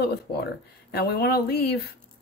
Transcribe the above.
It with water. Now we want to leave